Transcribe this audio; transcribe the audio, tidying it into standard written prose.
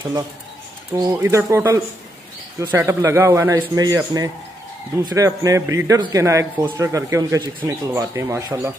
तो इधर टोटल जो सेटअप लगा हुआ है ना, इसमें ये अपने दूसरे अपने ब्रीडर्स के ना एग फोस्टर करके उनके चिक्स निकलवाते हैं माशाल्लाह।